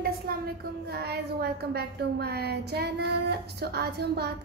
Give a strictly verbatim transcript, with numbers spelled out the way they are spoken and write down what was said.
अस्सलाम वालेकुम guys, welcome back to my channel. So आज हम बात।